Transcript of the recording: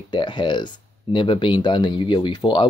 That has never been done in Yu-Gi-Oh! Before. I